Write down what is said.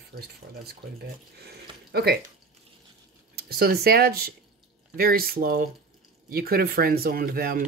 First four, that's quite a bit. Okay. So the Sag, very slow. You could have friend-zoned them.